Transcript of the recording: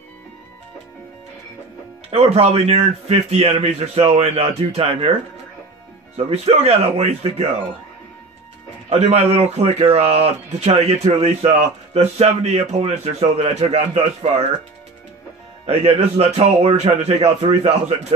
And we're probably nearing 50 enemies or so in due time here. So we still got a ways to go. I'll do my little clicker to try to get to at least the 70 opponents or so that I took on thus far. Again, this is a total. We're trying to take out 3,000.